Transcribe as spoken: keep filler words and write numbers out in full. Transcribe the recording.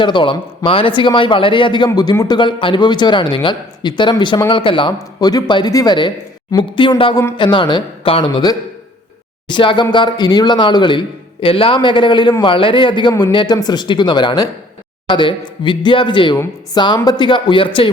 സംബന്ധിച്ചിടത്തോളം മാനസികമായി വളരെയധികം ബുദ്ധിമുട്ടുകൾ അനുഭവിച്ചവരാണ് നിങ്ങൾ. ഇത്തരം വിഷമങ്ങൾക്കെല്ലാം ഒരു പരിധിവരെ മുക്തിയുണ്ടാകും എന്നാണ് കാണുന്നത്. വിശാഖംകാർ ഇനിയുള്ള നാളുകളിൽ എല്ലാ മേഖലകളിലും വളരെയധികം മുന്നേറ്റം സൃഷ്ടിക്കുന്നവരാണ്. അതെ, വിദ്യാവിജയവും സാമ്പത്തിക ഉയർച്ചയും.